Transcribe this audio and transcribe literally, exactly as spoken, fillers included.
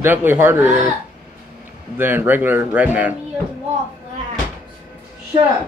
Definitely harder than regular Red Man. Shut up.